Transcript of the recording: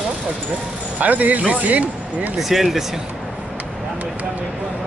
Ah, no tenía el de 100. Tenía el de Sí, el de 100.